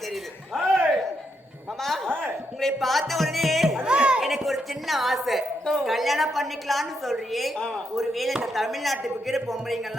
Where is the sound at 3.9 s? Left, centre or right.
Right.